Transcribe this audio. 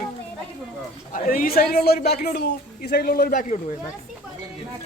ഈ സൈഡിലുള്ള ഒരു ബാക്കിലോട്ട് പോകും, ഈ സൈഡിലുള്ള ഒരു ബാക്കിലോട്ട് പോയി.